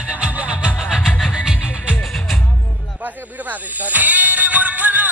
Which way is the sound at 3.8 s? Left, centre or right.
Right.